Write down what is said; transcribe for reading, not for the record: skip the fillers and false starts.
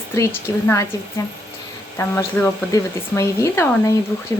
Сестрички в Гнатівці. Там, можливо, подивитись мої відео, у неї двохрівневі.